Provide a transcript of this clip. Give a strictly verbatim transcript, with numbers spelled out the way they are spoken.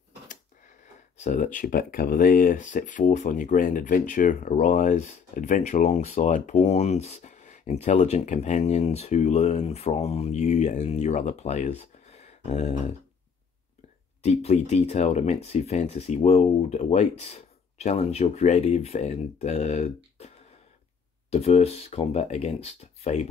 So that's your back cover there. Set forth on your grand adventure, arise, adventure alongside pawns, intelligent companions who learn from you and your other players. Uh, deeply detailed, immersive fantasy world awaits. Challenge your creative and uh, diverse combat against fabled.